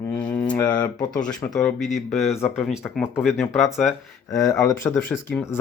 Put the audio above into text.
Po to, żeśmy to robili, by zapewnić taką odpowiednią pracę, ale przede wszystkim.